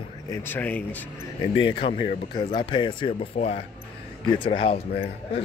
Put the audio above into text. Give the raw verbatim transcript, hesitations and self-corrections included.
and change and then come here, because I pass here before I get to the house, man.